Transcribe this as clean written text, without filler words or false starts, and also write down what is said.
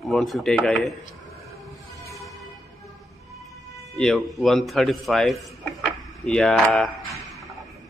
150 का ये 135 या।